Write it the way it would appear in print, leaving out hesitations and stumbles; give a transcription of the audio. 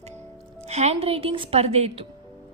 Hand writing ಸ್ಪರ್ಧೆ ಇತ್ತು.